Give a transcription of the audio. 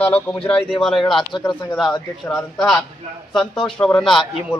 ತಾಲೂಕು ಮುಜರಾಯಿ ದೇವಾಲಯಗಳ ಅರ್ಚಕರ ಸಂಘದ ಅಧ್ಯಕ್ಷರಾದಂತಹ ಸಂತೋಷ್ ರವರನ್ನ ಈ ಮೂಲಕ.